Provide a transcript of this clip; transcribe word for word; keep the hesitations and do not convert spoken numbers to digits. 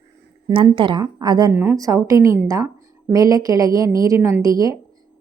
ನಂತರ ಅದನ್ನು ಸೌಟಿನಿಂದ ಮೇಲೆ ಕೆಳಗೆ ನೀರಿನೊಂದಿಗೆ.